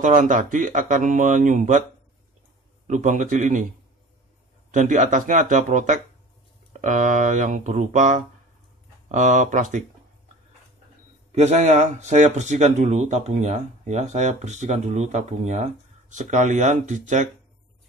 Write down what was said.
Kotoran tadi akan menyumbat lubang kecil ini, dan di atasnya ada protek yang berupa plastik. Biasanya saya bersihkan dulu tabungnya ya, saya bersihkan dulu tabungnya, sekalian dicek.